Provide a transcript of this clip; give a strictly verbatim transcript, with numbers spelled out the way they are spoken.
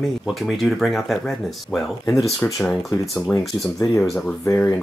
Me. What can we do to bring out that redness? Well, in the description I included some links to some videos that were very